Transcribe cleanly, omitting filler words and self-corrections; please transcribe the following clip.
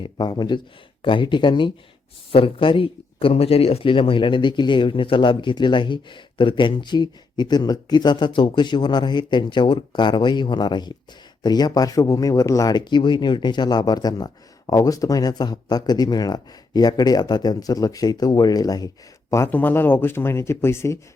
पहा, म्हणजेच काही ठिकाणी सरकारी कर्मचारी असलेल्या महिलांनी देखील या योजनेचा लाभ घेतलेला आहे, तर त्यांची इथं नक्कीच आता चौकशी होणार आहे, त्यांच्यावर कारवाई होणार आहे. तर या पार्श्वभूमीवर लाडकी बहीण योजनेच्या लाभार्थ्यांना ऑगस्ट महिन्याचा हप्ता कधी मिळणार याकडे आता त्यांचं लक्ष इथं वळलेलं आहे. पहा, तुम्हाला ऑगस्ट महिन्याचे पैसे